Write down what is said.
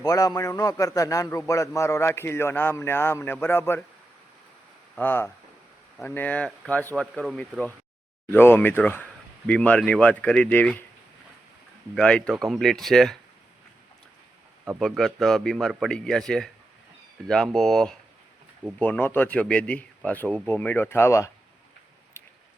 ભલામણ ન કરતા, નાનરું બળદ મારો રાખી લ્યો ને આમ ને આમ ને, બરાબર. હા, અને ખાસ વાત કરું મિત્રો, જોવો મિત્રો, બીમારની વાત કરી દેવી. ગાય તો કમ્પ્લીટ છે. આ ભગત બીમાર પડી ગયા છે. જાંબો ઊભો નહોતો થયો બે દી, પાછો ઊભો મળ્યો થાવા.